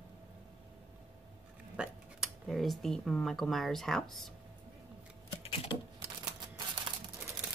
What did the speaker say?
But there is the Michael Myers house.